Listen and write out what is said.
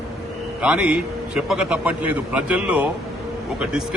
కానీ చెప్పక తప్పట్లేదు, ప్రజల్లో ఒక డిస్కషన్.